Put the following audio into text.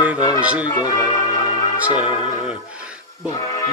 Nausée gorące, bo.